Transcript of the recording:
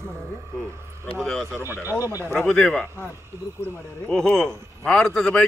Prabhudeva sir ಮಾಡ್ಯಾರ. ಪ್ರಭುದೇವ ಇಬ್ರು ಕೂಡಿ ಮಾಡ್ಯಾರ. ಓಹೋ, ಭಾರತದ ಬೈಕ್.